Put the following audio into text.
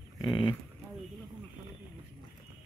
হুম।